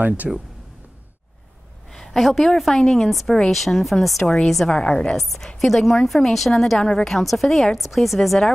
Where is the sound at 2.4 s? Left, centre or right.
Centre.